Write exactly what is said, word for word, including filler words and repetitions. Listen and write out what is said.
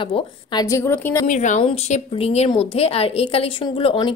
আর যেগুলো কিনা আমি round shape ring এর মধ্যে, আর এই কালেকশনগুলো অনেক।